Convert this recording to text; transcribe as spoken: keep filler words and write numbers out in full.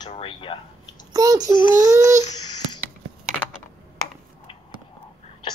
Thank you, Lee. Just.